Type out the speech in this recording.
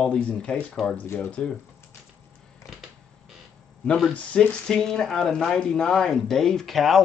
All these in case cards to go, too. Numbered 16 out of 99, Dave Cowens.